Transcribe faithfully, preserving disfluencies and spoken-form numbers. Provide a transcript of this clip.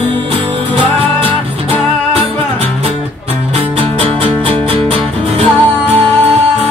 Água.